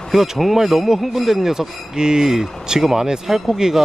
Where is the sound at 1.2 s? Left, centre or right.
Centre.